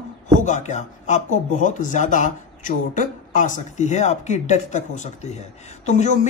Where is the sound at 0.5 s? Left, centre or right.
Left.